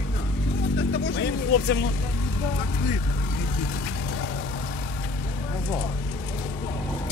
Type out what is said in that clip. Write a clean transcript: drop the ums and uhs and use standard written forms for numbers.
Моїм хлопцям, ну. Назад.